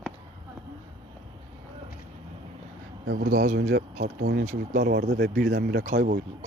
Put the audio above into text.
Ve burada az önce parkta oynayan çocuklar vardı ve birdenbire kayboldu.